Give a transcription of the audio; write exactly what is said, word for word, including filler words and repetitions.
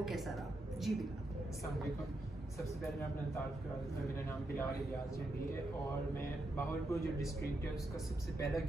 कैसा रहा? जी बिलाल। अस्सलाम। सबसे पहले मैं अपना तारुफ़ करा देता हूँ। मेरा नाम बिलाल इलियास जहांगीर है और मैं बहावलपुर जो डिस्ट्रिक्ट है, उसका सबसे पहला।